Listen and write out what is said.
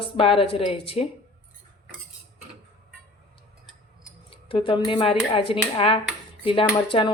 બહાર જ રહે છે. તો તમને મારી આજની આ લીલા મરચાંનું